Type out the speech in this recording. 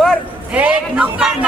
एक नुक्कड़।